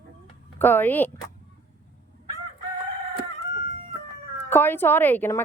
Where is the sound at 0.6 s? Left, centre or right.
Centre.